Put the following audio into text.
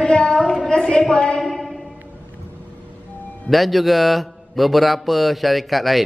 Beliau. Terima kasih, Puan. Dan juga beberapa syarikat lain.